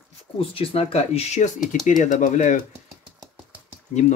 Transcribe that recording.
Вкус чеснока исчез, и теперь я добавляю немного.